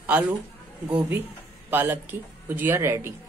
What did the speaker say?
आलू गोभी पालक की भुजिया रेडी।